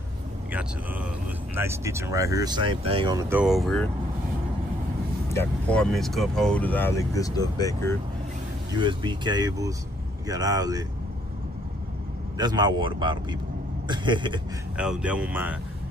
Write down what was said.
You got your little nice stitching right here. Same thing on the door over here. You got compartments, cup holders, all that good stuff back here. USB cables. You got all that. That's my water bottle, people. That one mine.